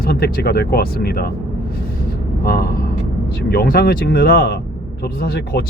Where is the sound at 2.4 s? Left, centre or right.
Left.